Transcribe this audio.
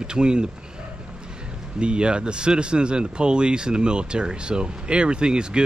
Between the citizens and the police and the military. So everything is good.